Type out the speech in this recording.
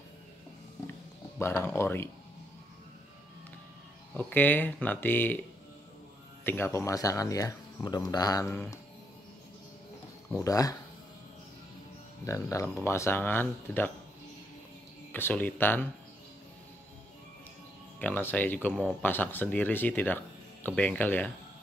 Barang ori. Oke, nanti tinggal pemasangan ya. Mudah-mudahan mudah dan dalam pemasangan tidak kesulitan, karena saya juga mau pasang sendiri sih, tidak ke bengkel ya.